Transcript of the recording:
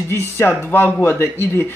62 года или